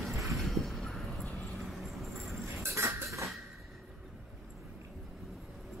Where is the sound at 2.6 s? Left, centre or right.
Right.